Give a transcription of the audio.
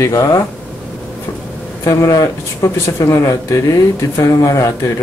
가 superficial femoral artery, deep femoral artery를.